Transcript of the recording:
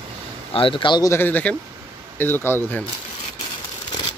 আর এটা কালারগুলো দেখা যায়, দেখেন এই যে কালারগুলো দেখেন।